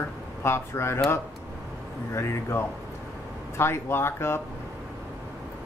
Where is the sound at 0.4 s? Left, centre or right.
Left.